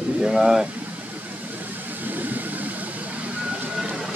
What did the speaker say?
Dương ơi.